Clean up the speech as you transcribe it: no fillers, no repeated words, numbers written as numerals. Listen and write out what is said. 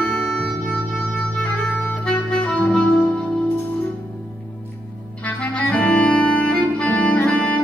(no speech)